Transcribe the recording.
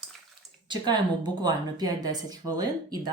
Чекаємо буквально 5-10 хвилин і